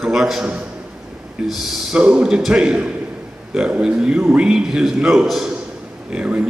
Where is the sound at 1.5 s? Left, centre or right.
Centre.